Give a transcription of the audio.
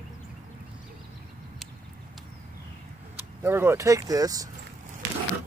Now we're going to take this.